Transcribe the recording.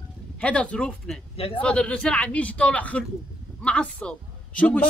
هذا ظروفنا. يعني صار الرجال عم يجي طالع خلقه معصب، شو.